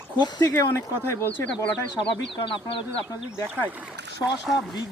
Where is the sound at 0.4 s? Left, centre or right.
Left.